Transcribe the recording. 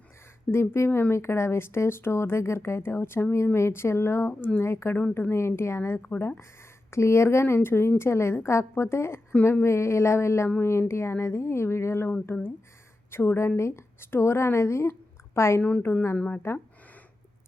దింపి మేము ఇక్కడ వెస్టేజ్ స్టోర్ దగ్గరికి అయితే వచ్చాము. ఇది మేడ్చల్లో ఎక్కడ ఉంటుంది ఏంటి అనేది కూడా క్లియర్గా నేను చూపించలేదు. కాకపోతే మేము ఎలా వెళ్ళాము ఏంటి అనేది ఈ వీడియోలో ఉంటుంది, చూడండి. స్టోర్ అనేది పైన ఉంటుంది అన్నమాట.